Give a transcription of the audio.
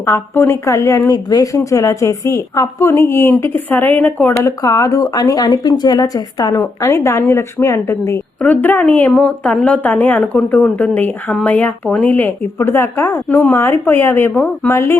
అప్పుని కళ్యాణ్ని ద్వేషించేలా చేసి అప్పుని ఈ ఇంటికి సరైన కోడలు కాదు అని అనిపించేలా చేస్తాను అని ధాన్యలక్ష్మి అంటుంది. రుద్రాణి ఏమో తనలో తనే అనుకుంటూ ఉంటుంది, అమ్మయ్య పోనీలే, ఇప్పుడు దాకా నువ్వు మారిపోయావేమో, మళ్ళీ